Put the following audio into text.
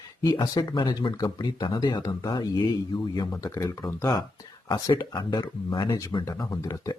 ಈ asset management company ತನ್ನದೇ ಆದಂತಹ AUM ಅಂತ ಕರೆಯಲ್ಪಡುವಂತಹ asset under management ಅನ್ನು ಹೊಂದಿರುತ್ತೆ.